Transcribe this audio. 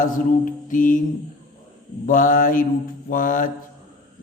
Root 3 by root 5।